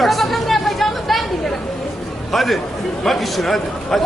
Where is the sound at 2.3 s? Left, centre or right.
Centre.